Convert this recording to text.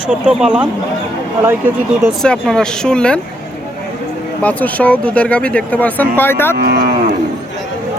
ছোট্ট পালান, 2.5 কেজি দুধ হচ্ছে, আপনারা শুনলেন। বাছুর সহ দুধের গাভী দেখতে পাচ্ছেন। কয় দাঁত?